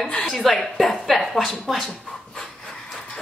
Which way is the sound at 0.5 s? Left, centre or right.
Centre.